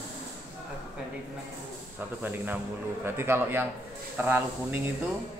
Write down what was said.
1 banding 60. 1 banding 60. Berarti kalau yang terlalu kuning itu?